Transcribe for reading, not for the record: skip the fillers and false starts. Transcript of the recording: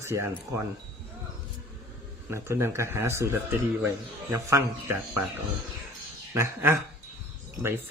เสียอันก่อน นะ เพราะนั้นก็หาซื้อลอตเตอรี่ไว้นะ ฟังจากปากเอา นะ อ่ะ ใบ